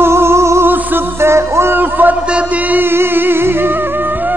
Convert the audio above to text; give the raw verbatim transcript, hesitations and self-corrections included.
تے الفت دی۔